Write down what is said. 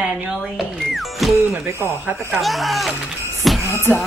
Manually มือเหมือนไปก่อฆาตกรรมมา